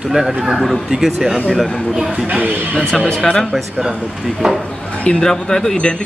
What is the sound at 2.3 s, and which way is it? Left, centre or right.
Speech, right.